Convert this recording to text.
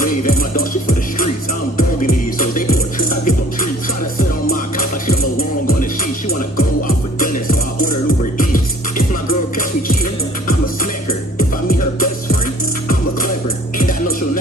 Wave at my dog, shit for the streets. I'm dogging these, so they pour tricks, I give them treats. Try to sit on my couch like she don't belong on the sheet. She wanna go out for dinner, so I ordered Uber Eats. If my girl catch me cheating, I'ma smack her. If I meet her best friend, I'ma clap her. And I know she'll never.